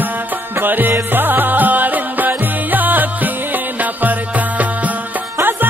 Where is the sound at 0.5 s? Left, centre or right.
Right.